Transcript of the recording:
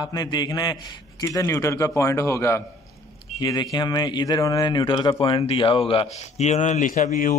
आपने देखना है किधर न्यूट्रल का पॉइंट होगा। ये देखिए, हमें इधर उन्होंने न्यूट्रल का पॉइंट दिया होगा, ये उन्होंने लिखा भी।